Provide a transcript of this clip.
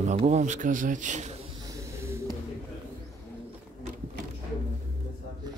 Могу вам сказать.